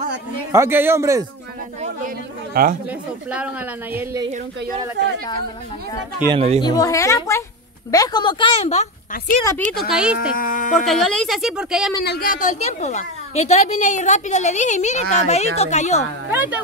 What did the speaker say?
Ok, hombres. ¿Ah? Le soplaron a la Nayeli y le dijeron que yo era la que le estaba dando las nalgadas. ¿Quién le dijo? Y vos era, pues. ¿Ves cómo caen, va? Así rapidito caíste. Porque yo le hice así porque ella me nalguea todo el tiempo, va. Y entonces vine y rápido le dije y mire, caballito cayó.